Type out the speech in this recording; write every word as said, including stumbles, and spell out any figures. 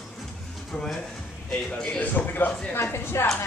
Where am I at? Eight. Eight, let's go pick it up. Come on, finish it out.